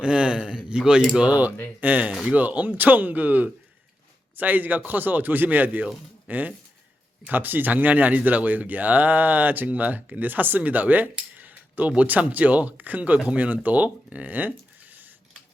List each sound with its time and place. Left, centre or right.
0.0 s speech: right
1.3 s speech: right
11.3 s a sound: right
12.0 s speech: right